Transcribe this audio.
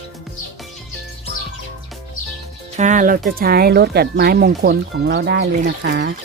ค่ะเราจะใช้รดกับไม้มงคลของเราได้เลยนะคะ